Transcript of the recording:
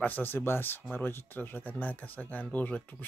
Basa sebasa, Mwari vachiitira zvakanaka. Saka ndo zvatiri.